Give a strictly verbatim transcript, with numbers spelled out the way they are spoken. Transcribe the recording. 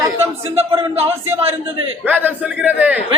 ரத்தம் சிந்தப்படும் என்பது அவசியமா இருந்தது. வேதம் சொல்கிறது.